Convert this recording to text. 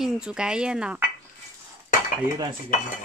做该演了。还有段时间。